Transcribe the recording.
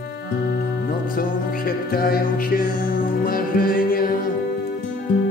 Nocą szeptają się marzenia.